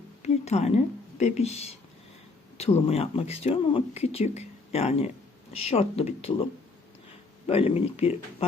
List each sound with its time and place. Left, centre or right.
0.2 s a sound: left
1.2 s speech: left
7.4 s speech: left